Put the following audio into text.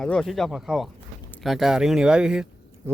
જો સીતાફળ ખાવા, કારણ કે આ રીંગણી વાવી છે.